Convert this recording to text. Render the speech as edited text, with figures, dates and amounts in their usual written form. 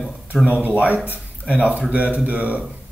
Turn on the light, and after that the